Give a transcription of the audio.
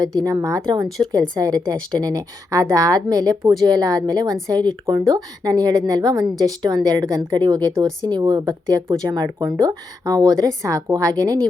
ದಿನ ಮಾತ್ರ ಒಂಚೂರು ಕೆಲಸ ಇರುತ್ತೆ ಅಷ್ಟೇನೆ. ಅದಾದಮೇಲೆ ಪೂಜೆ ಎಲ್ಲ ಆದಮೇಲೆ ಒಂದು ಸೈಡ್ ಇಟ್ಕೊಂಡು, ನಾನು ಹೇಳಿದ್ನಲ್ವ, ಒಂದು ಜಸ್ಟ್ ಒಂದೆರಡು ಗಂಧಕಡ್ಡಿ ಹೊಗೆ ತೋರಿಸಿ ನೀವು ಭಕ್ತಿಯಾಗಿ ಪೂಜೆ ಮಾಡಿಕೊಂಡು ಹೋದರೆ ಸಾಕು. ಹಾಗೆಯೇ ನೀವು.